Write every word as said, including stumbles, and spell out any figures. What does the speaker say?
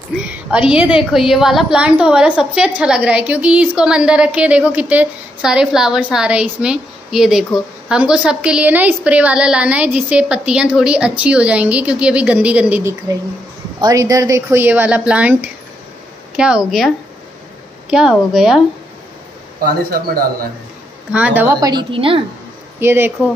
और ये देखो, ये वाला प्लांट तो हमारा सबसे अच्छा लग रहा है क्योंकि इसको हम अंदर रखे, देखो कितने सारे फ्लावर्स आ रहे हैं इसमें। ये देखो, हमको सबके लिए ना स्प्रे वाला लाना है जिससे पत्तियां थोड़ी अच्छी हो जाएंगी, क्योंकि अभी गंदी गंदी दिख रही हैं। और इधर देखो ये वाला प्लांट, क्या हो गया, क्या हो गया? पानी सब में डालना है। दवा हाँ दवा पड़ी डालेंगे ना। थी ना। ये देखो।